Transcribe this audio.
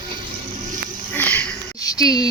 বৃষ্টি।